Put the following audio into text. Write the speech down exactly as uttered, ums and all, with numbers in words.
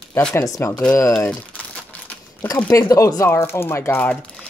That's gonna smell good. Look how big those are. Oh my God.